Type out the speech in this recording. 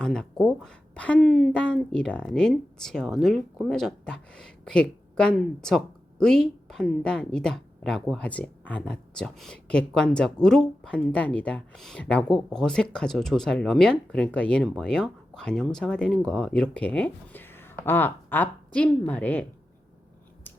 않았고 판단이라는 체언을 꾸며줬다. 객관적의 판단이다 라고 하지 않았죠. 객관적으로 판단이다 라고 어색하죠. 조사를 넣으면. 그러니까 얘는 뭐예요? 관형사가 되는 거. 이렇게. 아, 앞뒷말에.